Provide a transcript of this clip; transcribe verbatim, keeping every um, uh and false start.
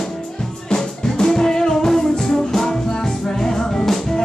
You're giving a room with your high class friends.